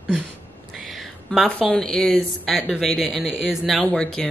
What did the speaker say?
My phone is activated and it is now working.